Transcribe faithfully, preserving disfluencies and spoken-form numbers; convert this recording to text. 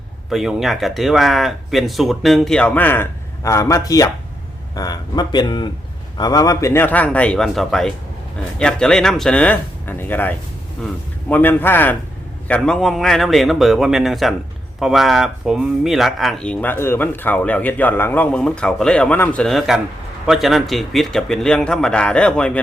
ไปยุ่งยากก็ถือว่าเป็นสูตรหนึ่งที่เอามาอ่ามาเทียบ อ่ามาเป็นอ่าว่ามาเป็นแนวทางได้วันต่อไปอ่าแอดจะเลยนำเสนอ อันนี้ก็ได้อืมบ่แม่นพากันมางมง่ายน้ำเลงน้ำเบอร์บ่แม่นจังซั่นเพราะว่าผมมีหลักอ้างอิงว่าเออมันเข้าแล้วเฮ็ดย้อนหลังลองเบิ่งมันเข้าก็เลยเอามานำเสนอกัน เพราะฉะนั้นถือผิดก็เป็นเรื่องธรรมดาเด้อพ่อแม่